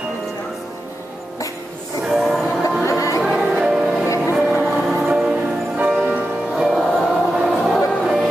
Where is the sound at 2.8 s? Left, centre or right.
Left.